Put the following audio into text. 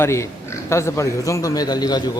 마리, 다섯 마리 요 정도 매달려 가지고.